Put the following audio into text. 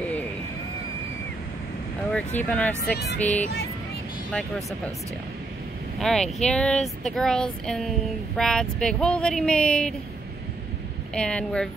But we're keeping our 6 feet like we're supposed to. All right, here's the girls in Brad's big hole that he made. And we're